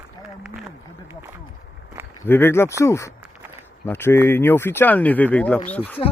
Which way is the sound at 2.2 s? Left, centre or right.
Centre.